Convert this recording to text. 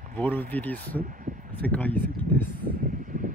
ヴォルビリス世界遺跡です。